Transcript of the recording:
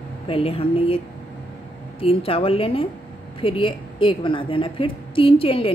पहले हमने ये 3 चावल लेने, फिर ये एक बना देना, फिर 3 चेन लेनी।